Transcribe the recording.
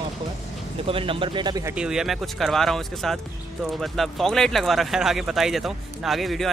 आपको मैं। देखो मेरी नंबर प्लेट अभी हटी हुई है, मैं कुछ करवा रहा हूँ इसके साथ, तो मतलब फॉग लाइट लगवा रहा हूँ यार, आगे बता ही देता हूँ ना, आगे वीडियो।